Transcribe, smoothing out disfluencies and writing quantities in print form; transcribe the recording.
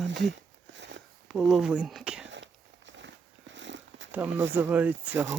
На дві половинки. Там називається.